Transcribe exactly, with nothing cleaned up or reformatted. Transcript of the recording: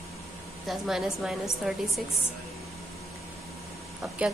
Plus minus minus thirty six. अब क्या?